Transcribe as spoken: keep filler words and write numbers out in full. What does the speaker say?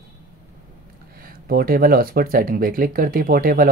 Portable hotspot setting पे click करते ही portable.